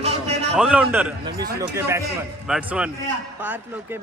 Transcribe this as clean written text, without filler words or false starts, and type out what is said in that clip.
Allrounder. Namish Loke batsman. Batsman. Parth Loke.